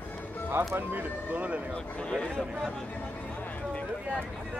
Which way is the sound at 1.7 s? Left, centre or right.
Centre.